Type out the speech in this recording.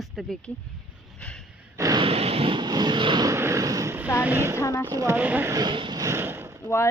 मस्तपैकी. सांडगी छान अशी वाळू घातलेली.